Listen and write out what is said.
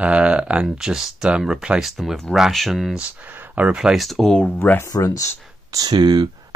And just replaced them with rations. I replaced all reference to